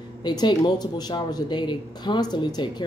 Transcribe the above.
They take multiple showers a day. They constantly take care.